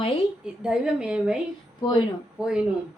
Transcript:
దైవమేమై పోయిను. పోయిను.